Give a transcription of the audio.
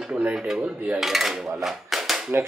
To 9 table दिया गया है ये वाला। नेक्स्ट।